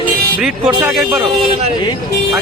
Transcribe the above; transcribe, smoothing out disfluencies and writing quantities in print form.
Breed করছে আগে একবারও?